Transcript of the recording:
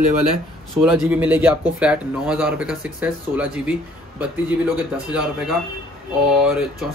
Available है। 16 GB मिलेगी आपको फ्लैट 9,000 रुपये का 6S, 16 GB, 32 GB लोगे 10,000 रुपये का, और 64।